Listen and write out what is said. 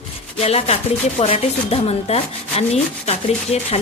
याला काकडीचे पराठेसुद्धा म्हणतात आणि काकडीचे थाली.